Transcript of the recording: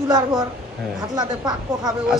চুলার ঘর, হাতলাতে পাক খাবে।